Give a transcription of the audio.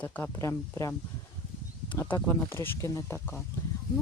Така прям. А так вона трішки не така. Ну,